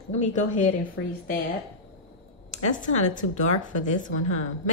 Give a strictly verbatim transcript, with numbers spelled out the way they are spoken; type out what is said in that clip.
Let me go ahead and freeze that. That's kind of too dark for this one, huh?